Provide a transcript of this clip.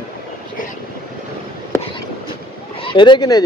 ایہدے کنے جی؟